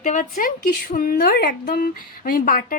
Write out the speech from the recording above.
দেখতে পাচ্ছেন কি সুন্দর একদম আমি বাটার।